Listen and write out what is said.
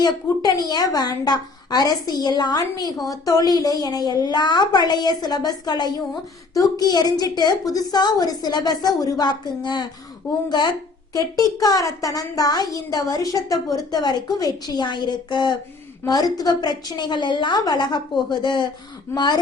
கூட்டணிய வேண்டாம். அரசியல், ஆன்மீகம், தொழில் என எல்லா பழைய சிலபஸ்களையும் தூக்கி எறிஞ்சிட்டு புதுசா ஒரு சிலபஸை உருவாக்குங்க. உங்க கெட்டிக்காரத்தனம்தான் இந்த வருஷத்தை பொறுத்த வரைக்கும் வெற்றியாயிருக்கு. மருத்துவ பிரச்சனைகள் எல்லாம் விலக போகுது.